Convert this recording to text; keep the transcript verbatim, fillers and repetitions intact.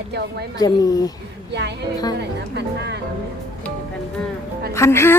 จองไว้ไหม จะมี ยายให้เท่าไหร่นะพันห้า พันห้า พันห้า